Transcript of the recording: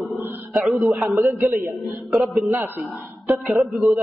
Acuudu, waxaan magan gelayaa, birabbi nnaasi, dadka rabbigooda.